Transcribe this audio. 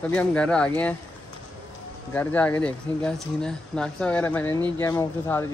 अभी हम घर आ गए हैं, घर जाके देखते हैं क्या सीन है। नाश्ता वगैरह मैंने नहीं किया, मैं उसके साथ।